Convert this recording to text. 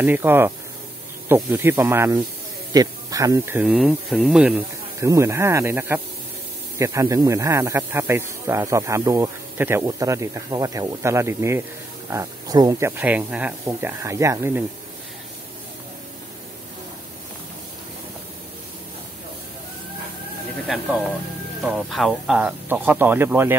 อันนี้ก็ ตกอยู่ที่ประมาณ 7,000 ถึง 10,000 ถึง 15,000 เลยนะครับ 7,000 ถึง 15,000 นะครับถ้าไปสอบถามดูแถวอุตรดิตถ์นะครับเพราะว่าแถวอุตรดิตถ์นี้ โครงจะแพงนะฮะโครงจะหายากนิดนึง อันนี้เป็นการต่อเพลาต่อข้อต่อเรียบร้อยแล้ว